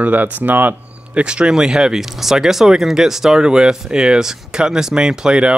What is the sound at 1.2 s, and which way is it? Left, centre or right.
Speech, right.